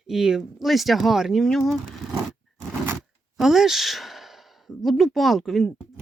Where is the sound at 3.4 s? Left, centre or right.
Centre.